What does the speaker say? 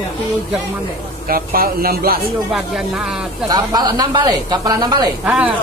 Itu Jerman deh. Kapal 16. Iyo, bagian atas. Kapal enam bale, kapal enam bale.